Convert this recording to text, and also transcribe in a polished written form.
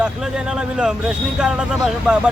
दाखला देण्याला विलंब, रेशनिंग कार्डाचा.